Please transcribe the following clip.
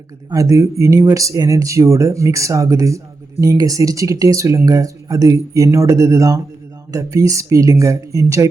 அது universe எனர்ஜியோட mix ஆகுது. நீங்கள் சிரிச்சுக்கிட்டே சொல்லுங்க, அது என்னோடது தான். அந்த பீஸ் ஃபீலிங்கை என்ஜாய்.